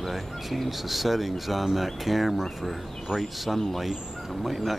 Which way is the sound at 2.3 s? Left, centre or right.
Centre.